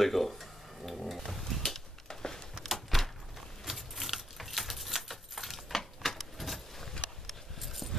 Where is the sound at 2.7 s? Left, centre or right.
Centre.